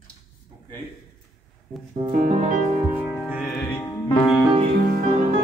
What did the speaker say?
Ok. Ok. Mi.